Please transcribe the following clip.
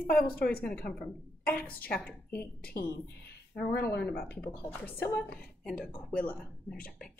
Bible story is going to come from Acts chapter 18, and we're going to learn about people called Priscilla and Aquila. And there's our picture.